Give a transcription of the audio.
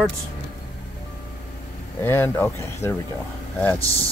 And okay, there we go. That's